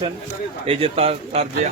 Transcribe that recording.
এই যে তার যে।